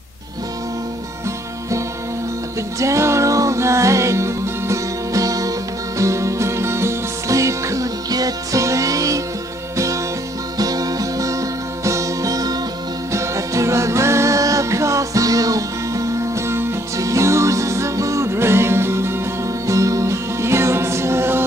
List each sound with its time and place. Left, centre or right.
2.8 s music: right
10.6 s music: right
13.1 s music: right